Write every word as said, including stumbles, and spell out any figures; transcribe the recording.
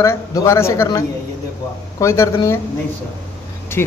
है, दोबारा से करना है? ये देखो आप। कोई दर्द नहीं है? नहीं सर। ठीक।